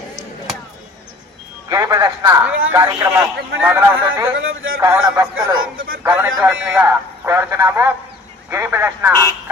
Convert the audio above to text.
గిరి ప్రదక్షిణ కార్యక్రమం మొదలవుతుంది. కావున భక్తులు గమనించవలసిందిగా కోరుతున్నాము. గిరి ప్రదక్షిణ.